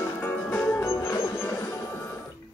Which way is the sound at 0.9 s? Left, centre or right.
Left.